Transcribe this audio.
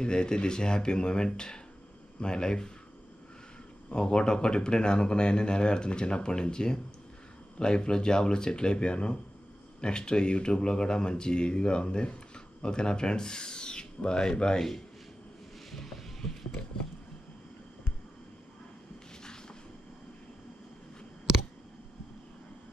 ఇదైతే this happy moment my life. ఒక్కొక్కటి ఒక్కొక్కటి ఇప్పుడే నేను అనుకున్నాయన్నీ నెరవేరుతున్నాయి. చిన్నప్పటి నుంచి లైఫ్లో జాబ్లో సెటిల్ అయిపోయాను. నెక్స్ట్ యూట్యూబ్లో కూడా మంచి ఇదిగా ఉంది. ఓకేనా friends, bye bye.